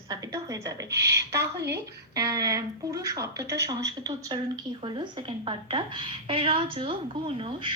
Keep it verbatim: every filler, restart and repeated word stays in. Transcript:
প্রতিস্থাপিত হয়ে যাবে। তাহলে পুরো শব্দটা সংস্কৃত উচ্চারণ কি হলো? সেকেন্ড পার্টটা রজ গুণ।